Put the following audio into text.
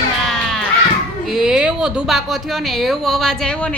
એવો ધુબાકો થયો ને એવો અવાજ આવ્યો ને.